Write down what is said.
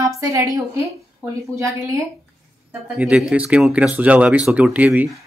आपसे रेडी होके होली पूजा के लिए। तब तक ये देखिए इसके मुँह कितना सुजा हुआ है, अभी सो के उठी है अभी।